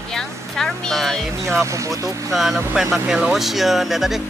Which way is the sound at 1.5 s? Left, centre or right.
Right.